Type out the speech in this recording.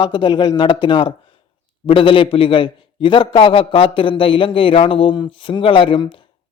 தாக்குதல்கள் நடத்தினார் விடுதலை புலிகள். இதற்காக காத்திருந்த இலங்கை இராணுவமும் சிங்களரும்.